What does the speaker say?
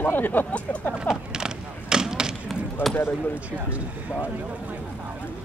Like that a little tricky.